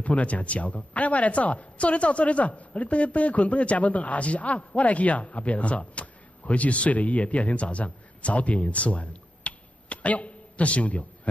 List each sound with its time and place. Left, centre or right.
0.0 s a woman's voice: left